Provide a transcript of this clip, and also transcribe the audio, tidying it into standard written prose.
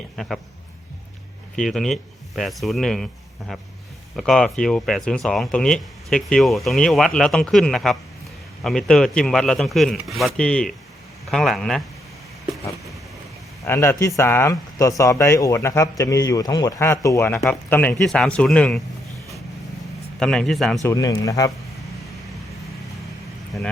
นะครับ ฟิวส์ตรงนี้ 801 นะครับ แล้วก็ฟิวส์802 ตรงนี้เช็คฟิวส์ตรงนี้วัดแล้วต้องขึ้นนะครับ เอามิเตอร์จิ้มวัดแล้วต้องขึ้น วัดที่ข้างหลังนะครับ อันดับที่ 3 ตรวจสอบไดโอดนะครับ จะมีอยู่ทั้งหมด 5 ตัวนะครับตำแหน่งที่ 301 ตำแหน่งที่ 301 นะครับ เห็นนะ